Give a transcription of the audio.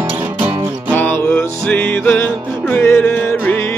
Power sydd yn really.